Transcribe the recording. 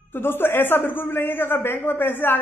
तो दोस्तों ऐसा बिल्कुल भी नहीं है कि अगर बैंक में पैसे आ